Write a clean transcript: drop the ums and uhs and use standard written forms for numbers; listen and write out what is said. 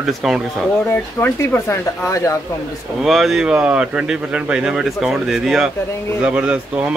Discount के साथ। और 20% आज आपको हम डिस्काउंट। वाह जी वाह, 20% भाई ने हमें डिस्काउंट दे दिया, जबरदस्त। तो हम।